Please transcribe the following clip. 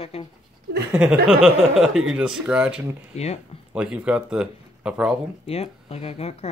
You're just scratching. Yeah. Like you've got a problem? Yeah, like I got